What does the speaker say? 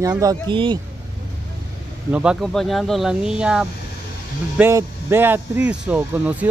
Aquí nos va acompañando la niña Beatriz, conocida.